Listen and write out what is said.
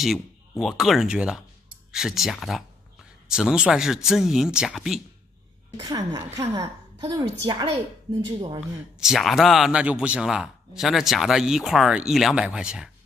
西，我个人觉得是假的，只能算是真银假币。看看看看，它都是假的，能值多少钱？假的那就不行了，像这假的一块一两百块钱。